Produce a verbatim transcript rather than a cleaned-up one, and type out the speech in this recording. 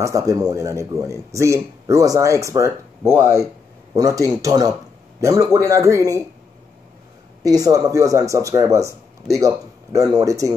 And stop your moaning and your groaning. Zine, Rose and Expert, boy, you nothing turn up. Them look good in a greenie. Peace out, my viewers and subscribers. Big up. Don't know the thing.